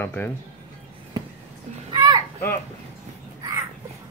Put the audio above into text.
Jump in. Oh.